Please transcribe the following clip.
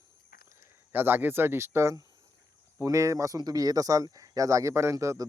या जागेचं डिस्टन्स पुणेपासून तुम्ही येत असाल या जागेपर्यंत तर.